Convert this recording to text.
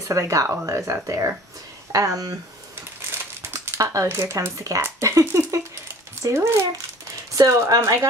That I got while I was out there. Uh-oh, here comes the cat. Stay over there. So I got